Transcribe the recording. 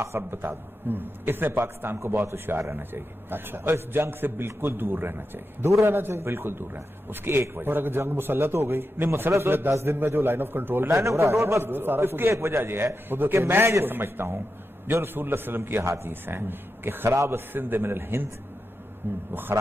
आखिर बता दूं, इसमें पाकिस्तान को बहुत होशियार रहना चाहिए। अच्छा। और इस जंग से बिल्कुल दूर रहना चाहिए। दूर रहना चाहिए, बिल्कुल दूर रहना। उसकी एक वजह, और अगर जंग मुसल्लत हो गई? नहीं, मुसल्लत 10 दिन में जो line of control, line of control, बस उसकी एक वजह यह है कि मैं ये समझता हूँ जो रसूलुल्लाह सल्लल्लाहु अलैहि वसल्लम की हदीस है कि खराब सिंध मिनल हिंद वो खराब।